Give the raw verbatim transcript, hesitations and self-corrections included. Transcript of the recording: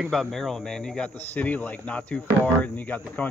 About Maryland, man, you got the city like not too far, and you got the country.